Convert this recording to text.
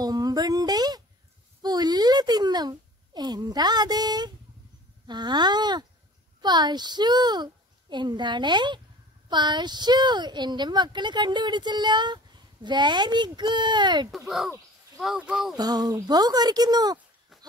കൊമ്പുണ്ട്, പുല്ല് തിന്നും. എന്താ അത്? ആ, പശു. എന്താണ്? പശു. എന്റെ മക്കള് കണ്ടുപിടിച്ചല്ലോ. Very good. Bow bow കുരയ്ക്കുന്നു.